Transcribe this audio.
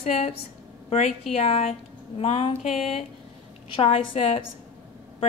Brachii, long head, triceps,